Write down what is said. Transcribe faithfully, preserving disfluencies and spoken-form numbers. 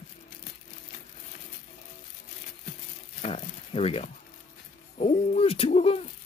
All right, here we go. Oh, there's two of them.